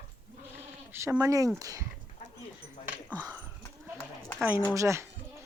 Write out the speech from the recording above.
Ще маленькі. О, хай ну вже.